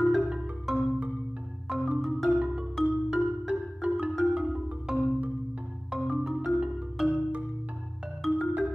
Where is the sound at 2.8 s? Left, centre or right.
Centre.